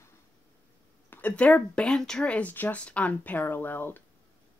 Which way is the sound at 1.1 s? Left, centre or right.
Centre.